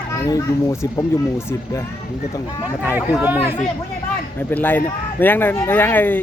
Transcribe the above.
อันนี้อยู่หมู่10ผมอยู่หมู่10นะผมก็ต้องมาถ่ายคู่กับหมู่10ไม่เป็นไรนะไม่ยังนะไม่ยังไอ